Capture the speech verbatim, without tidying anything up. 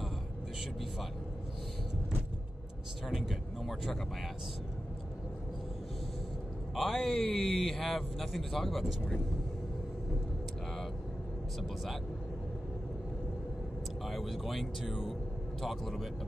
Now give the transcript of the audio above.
This should be fun. It's turning good. No more truck up my ass. I have nothing to talk about this morning. Uh, simple as that. I was going to talk a little bit about.